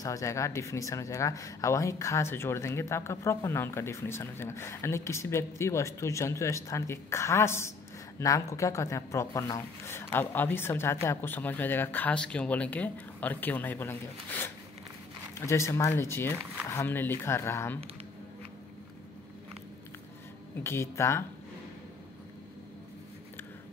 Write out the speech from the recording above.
हो जाएगा, डिफिनीशन हो जाएगा। और वहीं खास जोड़ देंगे तो आपका प्रॉपर नाउन का डिफिनीशन हो जाएगा। यानी किसी व्यक्ति, वस्तु, जंतु, स्थान के खास नाम को क्या कहते हैं? Proper noun. अब अभी समझाते हैं, आपको समझ में आ जाएगा खास क्यों बोलेंगे और क्यों नहीं बोलेंगे। जैसे मान लीजिए हमने लिखा राम, गीता।